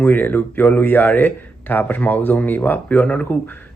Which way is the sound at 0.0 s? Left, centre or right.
Left.